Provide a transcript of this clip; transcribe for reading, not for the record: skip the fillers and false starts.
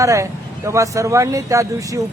आहे. तेव्हा सर्वांनी त्या दिवशी.